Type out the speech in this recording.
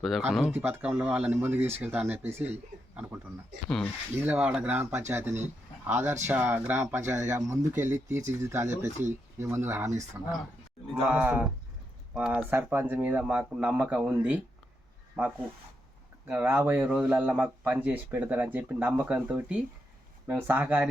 అభివృద్ధి పథకంలో వాళ్ళని ముందుకు తీసుకెళ్తా అని చెప్పేసి అనుకుంటున్నాను. నీలవాడ గ్రామ పంచాయతీని ఆదర్శ గ్రామ పంచాయతీగా ముందుకెళ్ళి తీర్చిదిద్దుతా అని చెప్పేసి మీ ముందు హామీ ఇస్తున్నాను. మా సర్పంచ్ మీద మాకు నమ్మకం ఉంది. మాకు రాబోయే రోజులల్లో మాకు పని చేసి పెడతారని చెప్పి నమ్మకంతో మేము సహకారి.